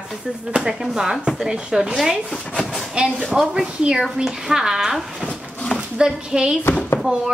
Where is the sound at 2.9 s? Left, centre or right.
Right.